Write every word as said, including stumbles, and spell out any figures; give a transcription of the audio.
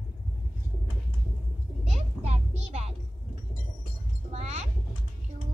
Dip the tea bag. One, two.